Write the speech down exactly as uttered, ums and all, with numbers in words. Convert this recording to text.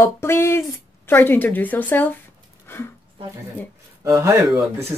Please try to introduce yourself. Okay. Uh, hi everyone, this is.